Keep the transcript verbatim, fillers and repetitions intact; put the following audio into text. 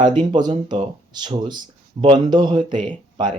দিন পর্যন্ত শৌচ বন্ধ হতে পারে।